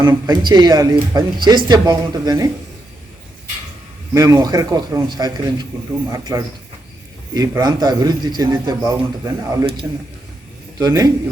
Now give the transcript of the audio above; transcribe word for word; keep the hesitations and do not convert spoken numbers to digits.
మనం పని చేయాలి, పని చేస్తే బాగుంటుందని మేము ఒకరికొకరం సహకరించుకుంటూ మాట్లాడుతూ ఈ ప్రాంత అభివృద్ధి చెందితే బాగుంటుందని ఆలోచనతోనే.